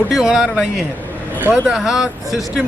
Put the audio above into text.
मोठी होणार नाही आहे. पद हा सिस्टीम.